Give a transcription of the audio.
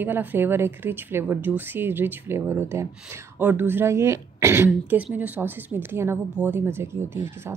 वाला फ्लेवर एक rich flavour, juicy rich flavour होता है। और दूसरा ये कि इसमें जो सॉसेस मिलती हैं ना, वो बहुत ही मज़े की होती हैं इसके साथ।